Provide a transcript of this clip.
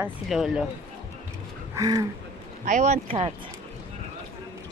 Si Lolo. I want cat.